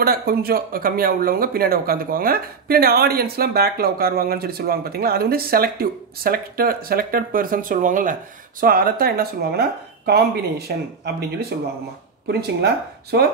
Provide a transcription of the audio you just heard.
விட கொஞ்சம் கம்மியாக உள்ளவங்க பின்னாடி உட்காந்துக்குவாங்க, பின்னாடி ஆடியன்ஸ்லாம் பேக்கில் உட்காருவாங்கன்னு சொல்லி சொல்லுவாங்க பார்த்தீங்களா. அது வந்து செலக்டட் பர்சன் சொல்லுவாங்கல்ல. ஸோ அதைத்தான் என்ன சொல்லுவாங்கன்னா காம்பினேஷன் அப்படின்னு சொல்லி சொல்லுவாங்கம்மா. புரிஞ்சுங்களா? ஸோ.